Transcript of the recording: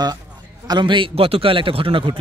আলম ভাই, গতকাল একটা ঘটনা ঘটল।